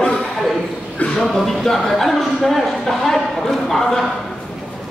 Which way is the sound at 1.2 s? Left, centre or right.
Centre.